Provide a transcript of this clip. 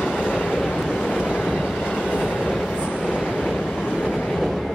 (no speech)